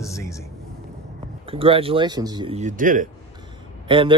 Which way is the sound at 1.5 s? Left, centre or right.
Centre.